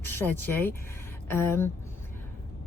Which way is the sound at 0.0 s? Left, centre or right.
Centre.